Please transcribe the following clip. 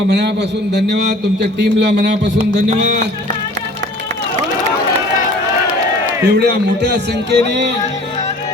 मनापासून धन्यवाद. तुमच्या टीमला मनापासून धन्यवाद. एवढ्या मोठ्या संख्येने.